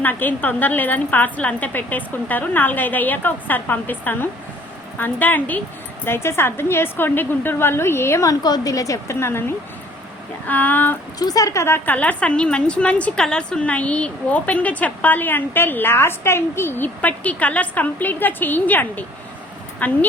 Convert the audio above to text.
నాకేం తొందర లేదని పార్సల్ అంతే పెట్టేసుకుంటారు. 4-5 అయ్యాక ఒకసారి పంపిస్తాను, అంతే అండి. దయచేసి అర్థం చేసుకోండి, గుంటూరు వాళ్ళు ఏమనుకోవద్దు ఇలా చెప్తున్నానని. చూసారు కదా కలర్స్ అన్నీ మంచి మంచి కలర్స్ ఉన్నాయి. ఓపెన్గా చెప్పాలి అంటే లాస్ట్ టైంకి ఇప్పటికి కలర్స్ కంప్లీట్గా చేంజ్ అండి. అన్నీ.